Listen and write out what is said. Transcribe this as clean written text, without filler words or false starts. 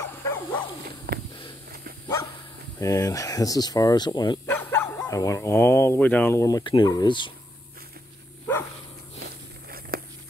And that's as far as it went. I went all the way down to where my canoe is.